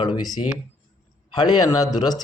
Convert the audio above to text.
ಕಳುಹಿಸಿ ಹಳೆಯನ್ನು ದುರಸ್ತಿ.